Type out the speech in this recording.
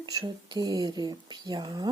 4, 5.